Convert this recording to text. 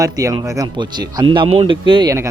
3700 தான் போச்சு. அந்த அமௌண்ட்டுக்கு எனக்கு.